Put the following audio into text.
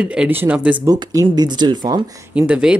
Edition of this book in digital form in the way.